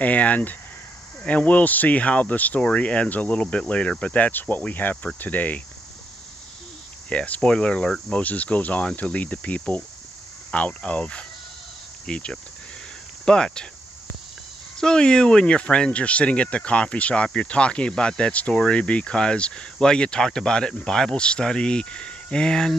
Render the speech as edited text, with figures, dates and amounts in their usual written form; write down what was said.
And we'll see how the story ends a little bit later, but that's what we have for today. Yeah, spoiler alert, Moses goes on to lead the people out of Egypt. But, so you and your friends, you're sitting at the coffee shop, you're talking about that story because, well, you talked about it in Bible study, and